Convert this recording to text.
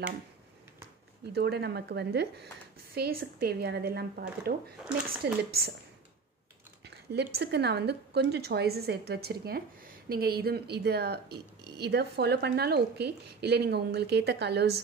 இதோட நமக்கு வந்து ஃபேஸுக்கு தேவையானதெல்லாம் பார்த்துட்டோம். நெக்ஸ்ட்டு லிப்ஸுக்கு நான் வந்து கொஞ்சம் சாய்ஸஸ் எடுத்து வச்சுருக்கேன். நீங்கள் இதை ஃபாலோ பண்ணாலும் ஓகே, இல்லை நீங்கள் உங்களுக்கு ஏற்ற கலர்ஸ்.